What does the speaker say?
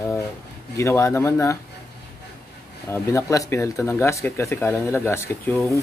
Ginawa naman na. Binaklas, pinalitan ng gasket kasi kala nila gasket yung